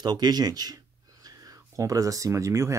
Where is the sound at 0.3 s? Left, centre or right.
Right.